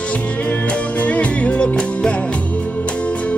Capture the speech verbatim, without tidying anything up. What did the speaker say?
She'll be looking back.